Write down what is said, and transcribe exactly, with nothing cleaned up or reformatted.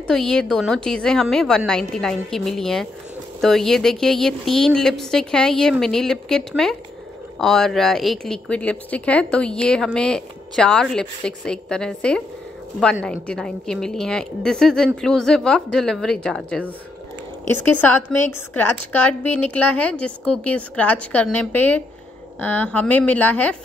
तो ये दोनों चीज़ें हमें one ninety nine की मिली हैं। तो ये देखिए, ये तीन लिपस्टिक हैं ये mini lip kit में और एक लिक्विड लिपस्टिक है। तो ये हमें चार लिपस्टिक्स एक तरह से one ninety nine की मिली हैं। This is inclusive of delivery charges. इसके साथ में एक स्क्रैच कार्ड भी निकला है, जिसको कि स्क्रैच करने पे आ, हमें मिला है।